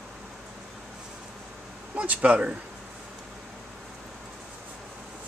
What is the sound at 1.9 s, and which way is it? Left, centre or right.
Speech, right.